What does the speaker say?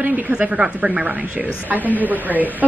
Because I forgot to bring my running shoes. I think you look great.